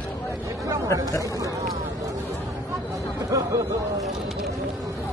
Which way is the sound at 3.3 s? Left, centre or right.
Right.